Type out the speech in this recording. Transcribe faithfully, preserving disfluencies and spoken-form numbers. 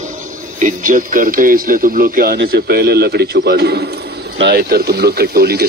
इज्जत करते इसलिए तुम लोग के आने से पहले लकड़ी छुपा दी, ना इधर तुम लोग के टोली के।